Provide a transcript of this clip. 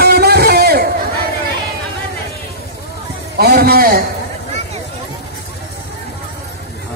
अमर रहे। और मैं।